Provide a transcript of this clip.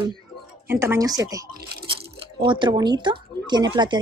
En tamaño 7. Otro bonito. Tiene plateadito.